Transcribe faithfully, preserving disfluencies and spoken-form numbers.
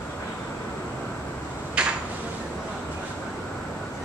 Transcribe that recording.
(no speech)